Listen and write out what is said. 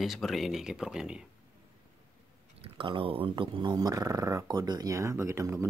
Ini seperti ini kiproknya nih. Kalau untuk nomor kodenya bagi teman-teman